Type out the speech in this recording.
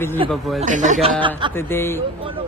Unbelievable talaga. Today,